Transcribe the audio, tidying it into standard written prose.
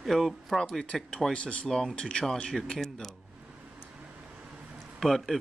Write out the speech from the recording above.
It'll probably take twice as long to charge your Kindle. But if